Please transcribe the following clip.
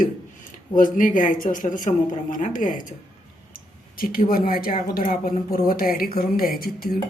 वजनी घ्यायचं असलं तर समप्रमाणात घ्यायचं. चिक्की बनवायच्या अगोदर आपण पूर्वतयारी करून घ्यायची. तीळ.